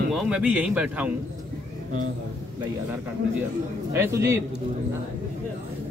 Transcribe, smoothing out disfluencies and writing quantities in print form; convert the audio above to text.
हुआ हूँ, मैं भी यहीं बैठा हूँ। लाइए आधार कार्ड दीजिए। अरे सुजीत।